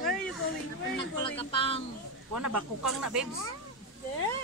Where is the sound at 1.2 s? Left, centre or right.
Centre.